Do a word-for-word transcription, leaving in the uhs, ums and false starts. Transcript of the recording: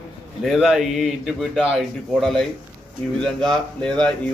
లేదా ఈ ఇంటి బిడ్డ ఆ ఇంటి కోడలై ఈ విధంగా లేదా ఈ.